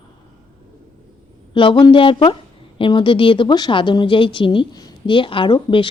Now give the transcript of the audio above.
লবণ দেওয়ার পর এর মধ্যে দিয়ে দেবো স্বাদ অনুযায়ী চিনি। দিয়ে আরও বেশ।